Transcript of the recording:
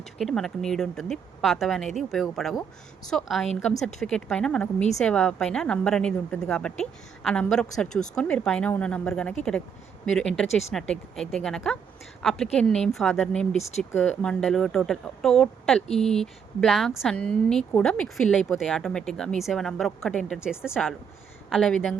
Certificate మనకు need ఉంటుంది, పాతవి అనేది ఉపయోగపడవు. సో ఆ ఇన్కమ్ సర్టిఫికేట్ పైన మనకు మీ సేవ పైన నంబర్ అనేది ఉంటుంది కాబట్టి ఆ నంబర్ ఒకసారి చూసుకొని మీరు పైన ఉన్న నంబర్ కనుక ఇక్కడ మీరు ఎంటర్ చేసినట్టు అయితే కనుక applicant name, father name, district, mandal, total ఈ బ్లాంక్స్ అన్నీ కూడా మీకు ఫిల్ అయిపోతాయి ఆటోమేటిక్గా. మీ సేవ నంబర్ ఒక్కటి ఎంటర్ చేస్తే చాలు. అలా విధంగా.